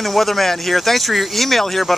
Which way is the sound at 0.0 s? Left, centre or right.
Centre.